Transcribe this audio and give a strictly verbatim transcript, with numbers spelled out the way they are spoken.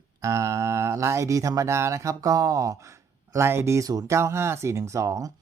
อ่า Line ID ธรรมดานะครับก็ Line ID ศูนย์ เก้า ห้า สี่ หนึ่ง สอง